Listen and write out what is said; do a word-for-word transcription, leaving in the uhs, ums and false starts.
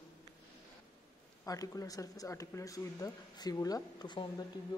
Articular surface articulates with the fibula to form the tibio.